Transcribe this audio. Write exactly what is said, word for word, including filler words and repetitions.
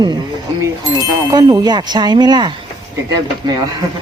มีของหนูต้อง ก็หนูอยากใช้ไหมล่ะ อยากได้แบบแมว